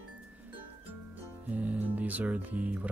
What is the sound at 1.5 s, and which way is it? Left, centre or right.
Speech, right.